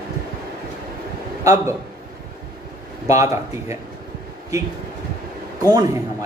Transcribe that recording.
अब बात आती है कि कौन है हमारे।